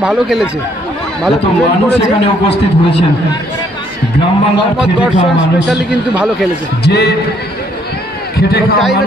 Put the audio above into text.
ভালো খেলেছে, ভালো মানুষ এখানে উপস্থিত হয়েছেন। গ্রাম বাংলার খেটে খাওয়া মানুষ কিন্তু ভালো খেলেছে, যে খেটে খাওয়া।